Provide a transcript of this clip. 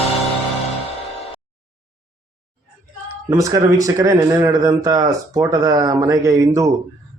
ನಮಸ್ಕಾರ ವೀಕ್ಷಕರೇ, ನಿನ್ನೆ ನಡೆದಂಥ ಸ್ಫೋಟದ ಮನೆಗೆ ಇಂದು.